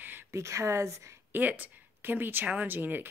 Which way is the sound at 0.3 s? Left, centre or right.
Right.